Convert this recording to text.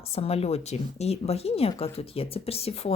Самольоті. І богиня, яка тут є, це Персефона.